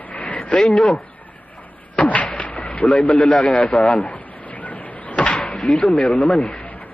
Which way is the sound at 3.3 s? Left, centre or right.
Left.